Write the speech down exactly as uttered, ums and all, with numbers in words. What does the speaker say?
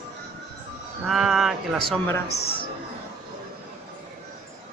Ah, que las sombras.